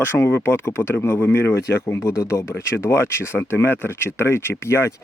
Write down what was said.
Вашому випадку потрібно вимірювати, як вам буде добре. Чи 2, чи сантиметр, чи 3, чи 5.